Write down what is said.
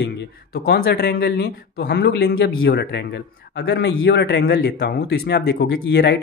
लेंगे। तो कौन सा ट्रायंगल लें, तो हम लोग लेंगे अब ये वाला ट्रायंगल। अगर मैं ये वाला ट्रायंगल लेता हूँ तो इसमें आप देखोगे कि ये राइट।